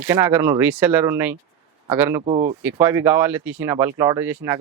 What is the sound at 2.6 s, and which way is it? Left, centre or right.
Speech, centre.